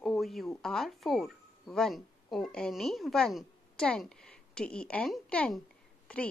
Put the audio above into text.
O U R 4, 1, O N E 1, 10, T E N 10, 3.